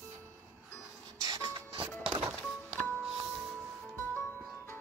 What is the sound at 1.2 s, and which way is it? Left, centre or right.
Printer, right.